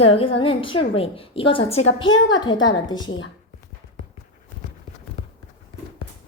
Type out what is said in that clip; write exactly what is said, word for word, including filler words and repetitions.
여기서는 to ruin 이거 자체가 폐허가 되다라는 뜻이에요.